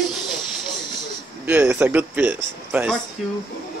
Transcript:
Yeah, it's a good price. Fuck you.